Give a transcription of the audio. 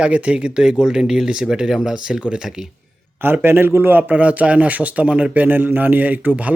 আগে থেকে কিন্তু এই golden DLDC battery আমরা সেল করে থাকি। আর প্যানেলগুলো আপনারা চায়না সস্তা মানের প্যানেল না নিয়ে একটু ভালো